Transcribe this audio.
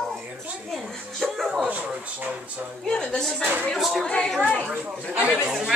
On the interstate one day, the car started sliding sideways. You haven't been this angry all day, right?